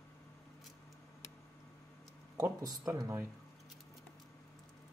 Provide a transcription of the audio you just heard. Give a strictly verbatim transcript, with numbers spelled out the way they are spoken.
Корпус стальной.